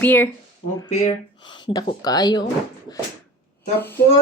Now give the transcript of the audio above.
Pear. Oh, pear. Dako kaayo. Tapos,